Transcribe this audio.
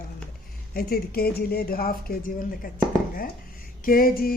ఉంది. అయితే ఇది కేజీ లేదు, హాఫ్ కేజీ ఉంది ఖచ్చితంగా. కేజీ.